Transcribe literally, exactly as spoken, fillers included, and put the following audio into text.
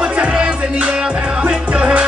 Put your hands in the air, whip your hair.